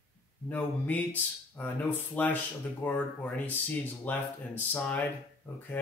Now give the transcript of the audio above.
No meat, no flesh of the gourd or any seeds left inside, okay?